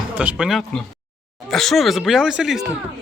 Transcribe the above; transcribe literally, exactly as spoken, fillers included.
Та ж понятно. А що, ви забоялися лізти?